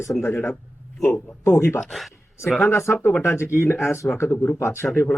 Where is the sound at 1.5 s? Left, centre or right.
Left.